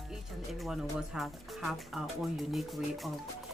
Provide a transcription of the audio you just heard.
Each and every one of us have our own unique way of